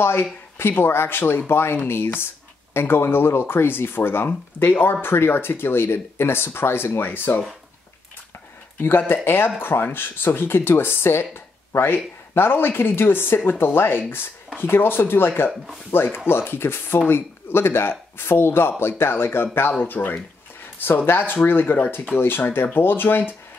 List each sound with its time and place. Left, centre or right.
0.6 s speech: left
8.7 s speech: left